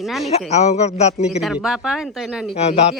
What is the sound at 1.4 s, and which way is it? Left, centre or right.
Speech, centre.